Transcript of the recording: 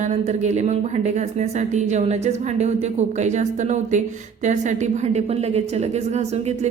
त्यानंतर गेले मग भांडे घासण्यासाठी. जेवणाचेच भांडे होते, खूप काही जास्त नव्हते, त्यासाठी भांडे पण लगेचच्या लगेच घासून घेतले.